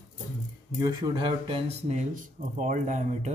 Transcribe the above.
You should have 10 snails of all diameter.